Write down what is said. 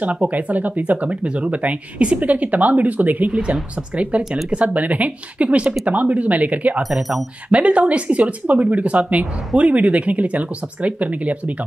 आपको कैसा लगा प्लीज आप कमेंट में जरूर बताएं। इसी प्रकार की तमाम वीडियोस को देखने के लिए चैनल को सब्सक्राइब करें, चैनल के साथ बने रहें, क्योंकि मैं इस टाइप की तमाम वीडियोस मैं लेकर के आता रहता हूं। मैं मिलता हूं नेक्स्ट किसी और अच्छी इन्फॉर्मेटिव वीडियो के साथ में। पूरी वीडियो देखने के लिए चैनल को सब्सक्राइब करने के लिए आप सभी का।